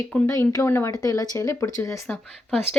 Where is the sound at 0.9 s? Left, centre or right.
Left.